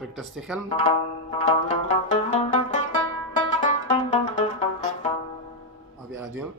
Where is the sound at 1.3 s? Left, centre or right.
Centre.